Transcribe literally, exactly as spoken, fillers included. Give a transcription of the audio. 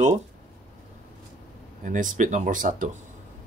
Ini speed nombor satu.